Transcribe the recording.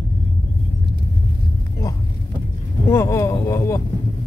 와, 와, 와, 와, 와.